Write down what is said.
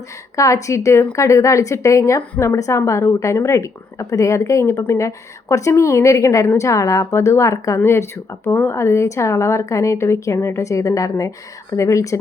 കാച്ചിട്ട് കടുക് താളിച്ചിട്ട് കഴിഞ്ഞാൽ നമ്മുടെ സാമ്പാർ കൂട്ടാനും റെഡി. അപ്പോൾ ദേ അത് കഴിഞ്ഞപ്പോൾ പിന്നെ കുറച്ച് മീൻ ഇരിക്കണ്ടായിരുന്നു ചാള. അപ്പോൾ അത് വറക്കാമെന്ന് വിചാരിച്ചു. അപ്പോൾ അത് ചാള വറക്കാനായിട്ട് വെക്കുകയാണ് കേട്ടോ ചെയ്തിട്ടുണ്ടായിരുന്നത്. അപ്പോൾ ദേ വെളിച്ചെണ്ണ.